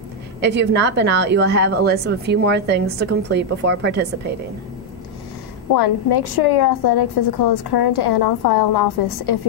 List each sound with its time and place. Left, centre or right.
0.4 s a woman's voice: right
5.8 s a woman's voice: left